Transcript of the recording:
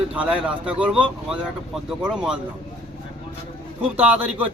ঢালাই রাস্তা করব, আমাদের একটা পদ্ম করো, মাল দাও, খুব তাড়াতাড়ি।